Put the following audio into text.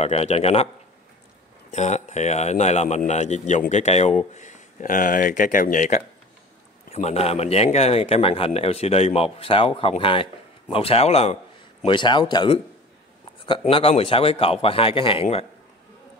Trên cái nắp. Đó, thì cái này là mình dùng cái keo nhiệt á, mình dán cái màn hình LCD 1602, 16 là 16 chữ, nó có 16 cái cột và hai cái hạng vậy.